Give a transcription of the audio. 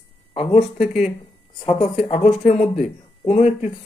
August থেকে 27শে আগস্টের মধ্যে কোনো একটি।